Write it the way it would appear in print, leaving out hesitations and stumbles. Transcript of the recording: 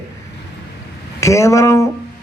కేవలం.